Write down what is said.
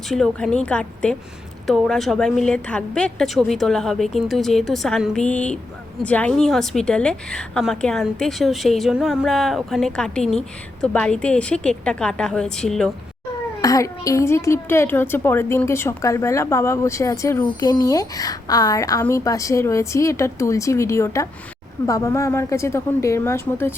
ছিল ওখানেই কাটতে, তো ওরা সবাই মিলে থাকবে, একটা ছবি তোলা হবে। কিন্তু যেহেতু সানভি যায়নি হসপিটালে আমাকে আনতে, সো সেই জন্য আমরা ওখানে কাটিনি। তো বাড়িতে এসে কেকটা কাটা হয়েছিল। আর এই যে ক্লিপটা, এটা হচ্ছে পরের দিনকে সকালবেলা, বাবা বসে আছে রুকে নিয়ে আর আমি পাশে রয়েছি, এটা তুলছি ভিডিওটা। বাবা মা আমার কাছে তখন 1.5 মাস মতো।